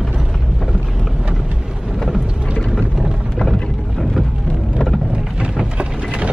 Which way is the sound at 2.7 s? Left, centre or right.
Centre.